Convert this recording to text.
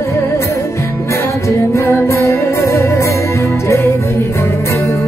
Mountain Mama, take me home.